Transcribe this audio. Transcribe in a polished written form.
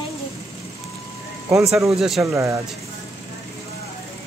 कौन सा रोज़ा चल रहा है आज?